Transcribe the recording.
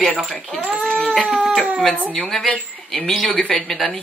Wäre noch ein Kind, das Emilia. Wenn es ein Junge wird, Emilio gefällt mir da nicht.